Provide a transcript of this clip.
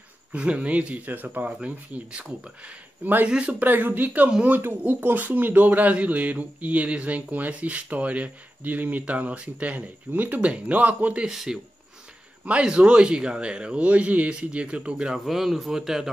Nem existe essa palavra, enfim, desculpa. Mas isso prejudica muito o consumidor brasileiro e eles vêm com essa história de limitar a nossa internet. Muito bem, não aconteceu. Mas hoje, galera, hoje, esse dia que eu tô gravando, vou até dar